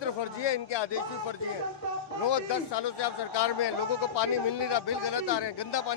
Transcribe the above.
फर्जी है, इनके आदेश भी फर्जी हैं। 9-10 सालों से आप सरकार में हैं, लोगों को पानी मिल नहीं रहा, बिल गलत आ रहे हैं, गंदा पानी।